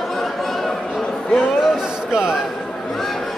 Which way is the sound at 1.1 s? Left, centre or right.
Left.